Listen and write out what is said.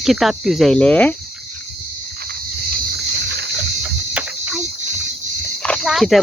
Kitap güzeli. Kitap.